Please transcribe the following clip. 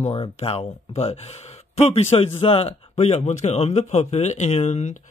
More about. But besides that, but yeah, once again, I'm the Puppet, and.